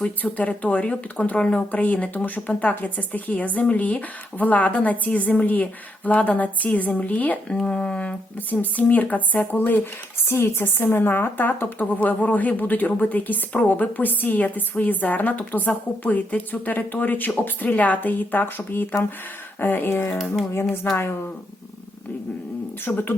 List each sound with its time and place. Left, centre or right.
0.2 s a woman's voice: left
7.5 s a woman's voice: left
10.2 s a woman's voice: left
19.5 s a sound: left
22.9 s a woman's voice: left